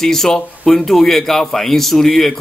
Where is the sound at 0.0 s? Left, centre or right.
Centre.